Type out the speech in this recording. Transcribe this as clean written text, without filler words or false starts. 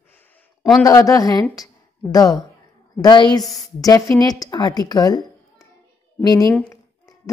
On the other hand, the is definite article, meaning the